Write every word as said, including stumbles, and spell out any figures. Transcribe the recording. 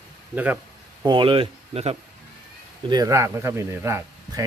นะครับห่อเลยนะครับ นี่รากนะครับนี่นี่รากแท